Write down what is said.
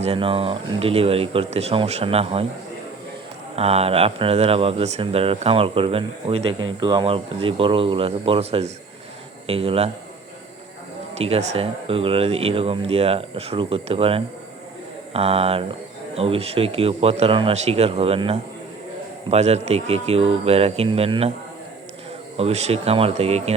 যেন ডেলিভারি করতে সমস্যা না হয়। আর আপনারা যারা ভাবতেছেন ভেড়ার খামার করবেন, ওই দেখেন একটু আমার যে বড়গুলো আছে, বড় সাইজ এগুলা ঠিক আছে, ওইগুলো এরকম দিয়া শুরু করতে পারেন। আর অবশ্যই কেউ প্রতারণার শিকার হবেন না, বাজার থেকে কেউ ভেড়া কিনবেন না, অবশ্যই খামার থেকে কিনা।